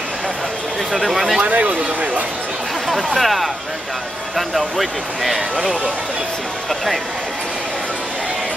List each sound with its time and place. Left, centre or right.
0.9 s speech: centre
1.4 s speech: right
2.9 s speech: centre